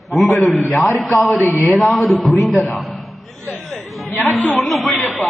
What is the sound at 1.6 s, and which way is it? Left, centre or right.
A man's voice, centre.